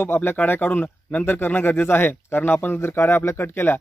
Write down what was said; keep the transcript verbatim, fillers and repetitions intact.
आपल्या काड्या काढून नंतर करणं गरजेचं आहे, कारण आपण जर काड्या आपल्या कट केल्या.